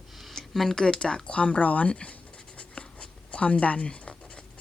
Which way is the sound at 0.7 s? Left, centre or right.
Centre.